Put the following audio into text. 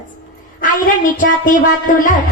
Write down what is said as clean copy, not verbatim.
ऐरणीच्या तेव्हा तुला.